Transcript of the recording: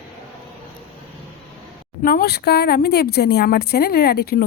নমস্কার, আমি দেবযানী। আমার চ্যানেলের আরেকটি।